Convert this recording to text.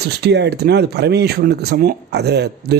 சிருஷ்டி ஆகிடுச்சுன்னா அது பரமேஸ்வரனுக்கு சமம். அதை.